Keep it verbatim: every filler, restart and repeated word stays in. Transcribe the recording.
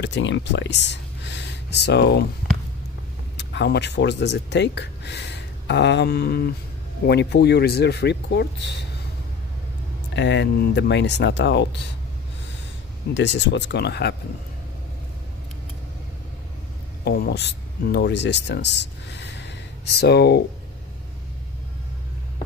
Everything in place. So how much force does it take? Um, when you pull your reserve ripcord and the main is not out, this is what's gonna happen. Almost no resistance. So.